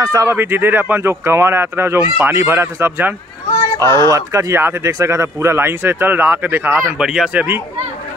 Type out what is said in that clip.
सब अभी धीरे धीरे अपन जो कंवर यात्रा जो पानी भरा थे सब जन और अतका जी आते देख सकत है पूरा लाइन से चल रहा के दिखा बढ़िया से अभी।